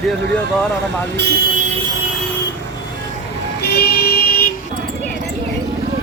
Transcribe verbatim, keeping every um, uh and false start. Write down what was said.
Video video কর, আমরা মাল বিক্রি করছি।